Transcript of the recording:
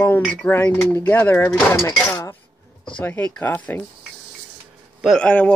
Bones grinding together every time I cough. So I hate coughing. But I